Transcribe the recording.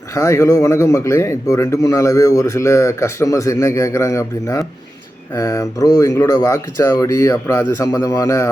Hi, hello, வணக்கம் மக்களே. இப்போ 2-3 நாளாகவே ஒரு சில கஸ்டமர்ஸ் என்ன கேட்குறாங்க அப்படின்னா, ப்ரோ எங்களோட வாக்குச்சாவடி அப்புறம் அது சம்மந்தமான